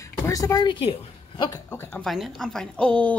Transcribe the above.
Where's the barbecue? Okay, I'm finding it. I'm finding it. Oh,